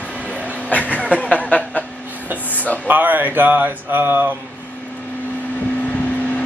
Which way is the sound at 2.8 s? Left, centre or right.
Right.